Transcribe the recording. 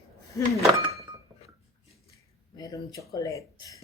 Mayroong chocolate.